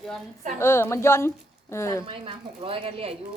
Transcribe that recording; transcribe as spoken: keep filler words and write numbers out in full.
เออ มันย่อน เออ สั่งไม้มาหกร้อยกันเหลืออยู่